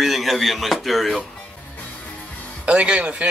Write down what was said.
Breathing heavy on my stereo. I think I'm gonna finish.